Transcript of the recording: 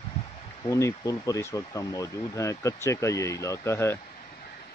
खूनी पुल पर इस वक्त हम मौजूद हैं। कच्चे का ये इलाका है।